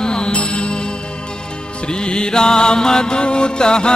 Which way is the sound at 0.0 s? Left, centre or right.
Left.